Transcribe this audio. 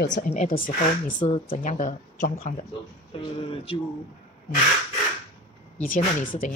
有吃 MA 的时候，你是怎样的状况的？就以前的你是怎样？